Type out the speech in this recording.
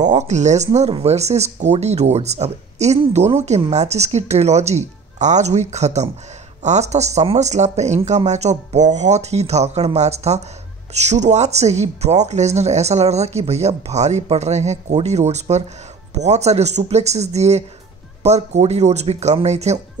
Brock Lesnar versus Cody Rhodes, अब इन दोनों के मैचेस की ट्रिलॉजी आज हुई ख़त्म। आज था समर स्लैम पे इनका मैच और बहुत ही धाकड़ मैच था। शुरुआत से ही ब्रॉक लेसनर ऐसा लग रहा था कि भैया भारी पड़ रहे हैं कोडी रोड्स पर। बहुत सारे सुप्लेक्सेस दिए पर कोडी रोड्स भी कम नहीं थे।